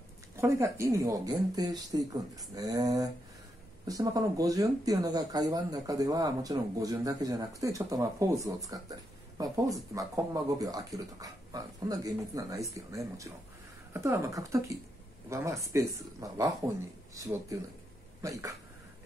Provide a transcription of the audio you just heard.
これが意味を限定していくんですね。そしてこの語順っていうのが会話の中ではもちろん語順だけじゃなくて、ちょっとポーズを使ったり、ポーズってコンマ5秒空けるとか、そんな厳密なないですけどね、もちろん。あとは書くときはスペース、和本に絞ってるのに、まあいいか。